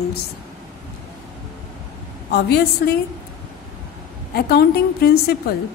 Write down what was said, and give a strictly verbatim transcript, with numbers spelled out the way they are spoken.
Obviously, accounting principle.